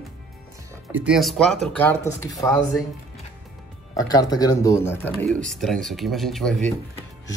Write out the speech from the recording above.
E tem as quatro cartas que fazem a carta grandona. Tá meio estranho isso aqui, mas a gente vai ver.